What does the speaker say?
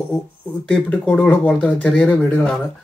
തീപ്പെട്ടിക്കോടുകൾ പോലത്തെ ചെറിയ ചെറിയ വീടുകളാണ്.